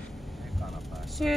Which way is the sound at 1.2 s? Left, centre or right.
Centre.